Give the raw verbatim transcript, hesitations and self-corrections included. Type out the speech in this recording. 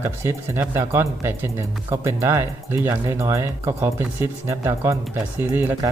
กับชิป Snapdragon แปด เจน หนึ่ง ก็เป็นได้ หรืออย่างน้อยๆ ก็ขอเป็นชิป Snapdragon แปด Series แล้วกัน